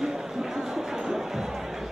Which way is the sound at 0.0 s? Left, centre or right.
Centre.